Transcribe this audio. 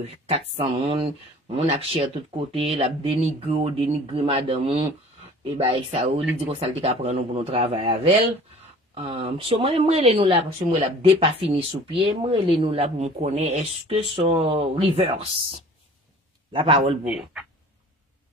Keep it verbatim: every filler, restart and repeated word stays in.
kat san moun, moun ap share tout kote, l ap denigre ou, denigre madanm ou, e bagay sa yo, li di konsa l te ka pran nou pou nou travay avè l. Um, so mwen mwen rele nou la, paske mwen l ap depafini sou pye, mwen rele nou la pou m konnen, èske son reverse? La parole pou.